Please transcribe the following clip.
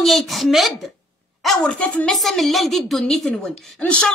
Ayt Ḥmed, awer tafem ass amellal di ddunit-nwen. Ncallah.